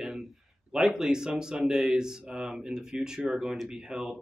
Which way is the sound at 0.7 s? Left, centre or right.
Centre.